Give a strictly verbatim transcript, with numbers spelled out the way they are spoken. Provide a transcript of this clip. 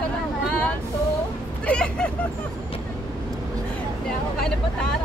One, two, three. Hindi ako kaya na.